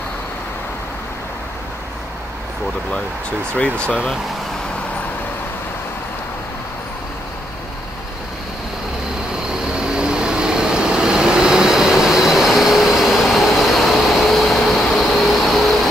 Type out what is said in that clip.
40023, the solo.